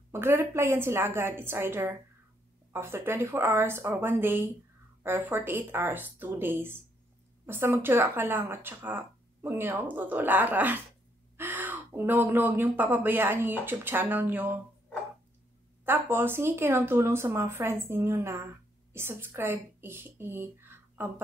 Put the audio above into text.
Magre-reply yan sila agad. It's either after 24 hours or 1 day or 48 hours, 2 days. Basta magtiyaga ka lang at saka huwag niyo ako tutularan. Huwag na huwag na huwag niyong papabayaan yung YouTube channel niyo. Tapos, hingi kayo ng tulong sa mga friends ninyo na i-subscribe,